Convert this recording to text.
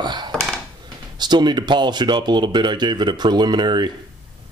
Still need to polish it up a little bit. I gave it a preliminary.